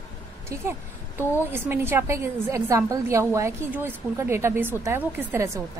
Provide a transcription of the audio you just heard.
ठीक है, तो इसमें नीचे आपका एक एग्जाम्पल दिया हुआ है कि जो स्कूल का डेटाबेस होता है वो किस तरह से होता है।